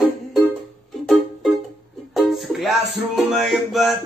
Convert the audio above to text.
Sa classroom ay iba't